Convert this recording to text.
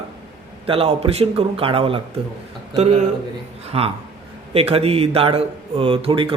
त्याला ऑपरेशन करून काढावं लागतं. तर अक्कलदाढ वगैरे. हां, एखादी दाढ थोडी.